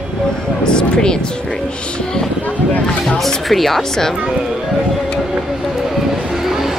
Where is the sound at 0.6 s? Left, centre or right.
Centre.